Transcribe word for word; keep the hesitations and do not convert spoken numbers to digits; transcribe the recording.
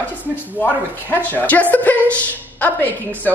I just mixed water with ketchup. Just a pinch of baking soda.